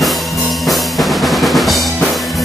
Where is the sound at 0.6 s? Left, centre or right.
Centre.